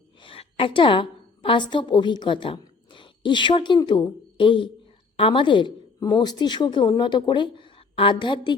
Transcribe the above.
একটা বাস্তব অভিজ্ঞতা। ঈশ্বর কিন্তু এই আমাদের মস্তিষ্ককে উন্নত করে আধ্যাত্মিক।